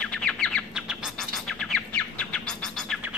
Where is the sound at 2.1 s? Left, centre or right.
Centre.